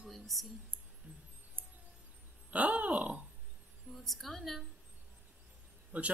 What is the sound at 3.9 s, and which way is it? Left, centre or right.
Speech, centre.